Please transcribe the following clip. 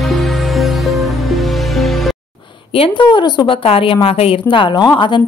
எந்த ஒரு சுப காரியமாக இருந்தாலும் அதன்